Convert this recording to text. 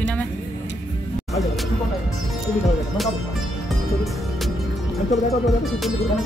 ना मैं।